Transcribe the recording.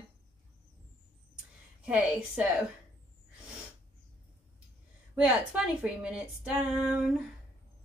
Okay, so we are 23 minutes down.